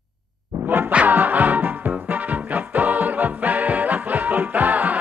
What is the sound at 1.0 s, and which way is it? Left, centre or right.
Music, right.